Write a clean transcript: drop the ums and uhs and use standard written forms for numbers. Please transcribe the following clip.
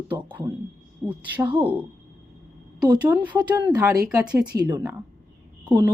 তখন উৎসাহ তোচন ফোচন ধারে কাছে ছিল না। কোনো।